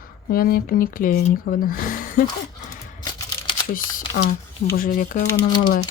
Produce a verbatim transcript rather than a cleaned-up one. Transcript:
Но я не, не клею никогда. Щось. А, боже, яке воно мале.